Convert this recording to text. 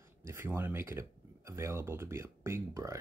If you want to make it available to be a big brush,